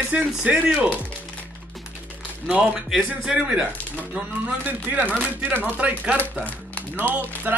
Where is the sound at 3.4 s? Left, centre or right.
Right.